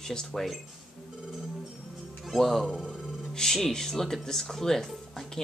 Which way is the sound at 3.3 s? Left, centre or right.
Centre.